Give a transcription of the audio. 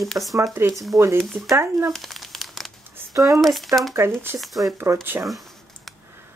Посмотреть более детально стоимость там, количество и прочее.